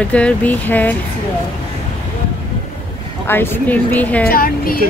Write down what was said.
Burger भी है, ice cream भी है।